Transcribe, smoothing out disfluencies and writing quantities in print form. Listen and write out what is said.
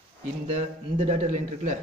இந்த dotted line இருக்குல்ல.